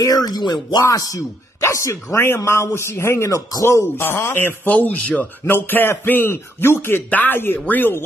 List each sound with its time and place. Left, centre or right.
0.0 s speech: left
1.6 s speech: left
2.1 s speech: left
3.3 s speech: left
3.6 s speech: left
5.5 s speech: left
7.1 s speech: left